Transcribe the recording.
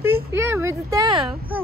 Yeah, with them.